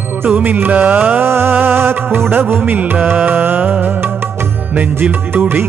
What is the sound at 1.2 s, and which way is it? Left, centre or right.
Music, right.